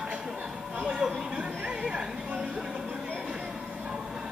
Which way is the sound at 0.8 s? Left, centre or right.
Centre.